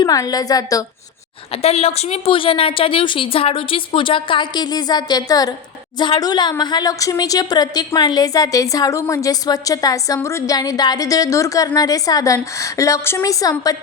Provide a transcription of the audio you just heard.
मानलं जातं. आता लक्ष्मीपूजनाच्या दिवशी झाडूचीच पूजा का केली जाते? तर झाडूला महालक्ष्मीचे प्रतीक मानले जाते. झाडू म्हणजे स्वच्छता, समृद्धी आणि दारिद्र्य दूर करणारे साधन. लक्ष्मी संपत्ती.